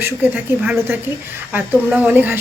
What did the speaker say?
সুখে থাকি, ভালো থাকি, আর তোমরাও অনেক হাসি।